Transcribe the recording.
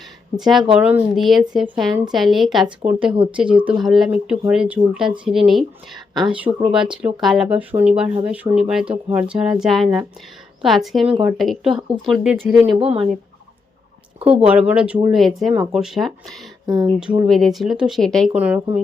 যা গরম দিয়েছে, ফ্যান চালিয়ে কাজ করতে হচ্ছে। যেহেতু ভাবলাম একটু ঘরের ঝুলটা ঝেড়ে নেই। আর শুক্রবার ছিল, কাল আবার শনিবার হবে, শনিবারে তো ঘর ঝাড়া যায় না। তো আজকে আমি ঘরটাকে একটু উপর দিয়ে ঝেড়ে নেব। মানে খুব বড় বড় ঝুল হয়েছে, মাকড়সা ঝুল বেঁধেছিল, তো সেটাই কোনো রকম।